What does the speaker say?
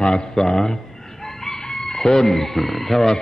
ภาษา คนถ้าว่า